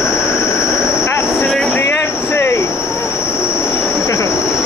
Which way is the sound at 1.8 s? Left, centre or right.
Left.